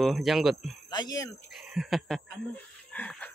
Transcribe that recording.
Janggut. Lain. Anu.